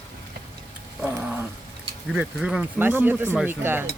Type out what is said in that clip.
아, 입에 들어가는 맛이 순간부터 어떻습니까? 맛있습니다.